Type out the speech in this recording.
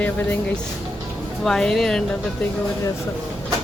അപ്പോഴത്തേക്കും ഗൈസ് വയന് കണ്ടപ്പോഴത്തേക്കും ഒരു രസം.